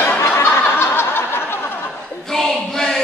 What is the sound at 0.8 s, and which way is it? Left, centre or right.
Snicker, left.